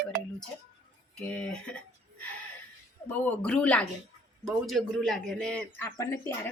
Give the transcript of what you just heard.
કરેલું છે કે બહુ અઘરું લાગે, બહુ જ અઘરું લાગે અને આપણને ત્યારે.